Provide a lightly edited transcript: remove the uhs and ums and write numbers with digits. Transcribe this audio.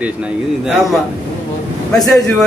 ஆமாம், மெசேஜ்.